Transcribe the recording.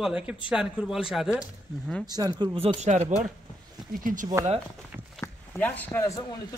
Bola kelib tishlarini ko'rib olishadi. Tishlarini ko'rib, buzov tishlari bor. Ikkinchi bola yaxshi qarasa 10 litr.